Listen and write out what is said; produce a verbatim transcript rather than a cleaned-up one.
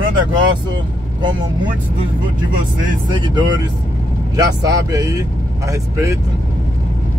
Meu negócio, como muitos de vocês, seguidores, já sabem aí a respeito.